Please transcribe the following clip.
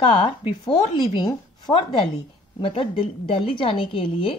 Car before leaving for Delhi, मतलब दिल्ली जाने के लिए।